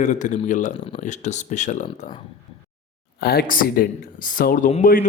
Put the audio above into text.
ಇರುತ್ತೆ ನಿಮಗೆಲ್ಲ ನಾನು ಎಷ್ಟು ಸ್ಪೆಷಲ್ ಅಂತ. ಆಕ್ಸಿಡೆಂಟ್ 1900.